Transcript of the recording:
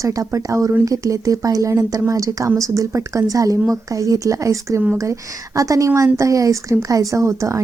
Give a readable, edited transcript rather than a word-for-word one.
चटापट आवरून घेतले. ते पाहिल्यानंतर माझे कामंसुद्धा पटकन झाले. मग काय, घेतलं आईस्क्रीम वगैरे. आता निवांत हे आईस्क्रीम खायचं होतं.